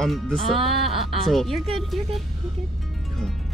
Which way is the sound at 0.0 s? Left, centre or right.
Centre.